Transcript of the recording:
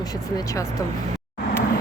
Що це не часто.